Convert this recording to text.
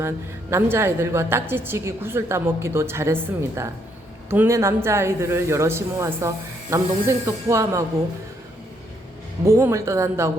남자아이들과 딱지치기 구슬 따먹기도 잘했습니다. 동네 남자아이들을 여럿이 모아서 남동생도 포함하고 모험을 떠난다고.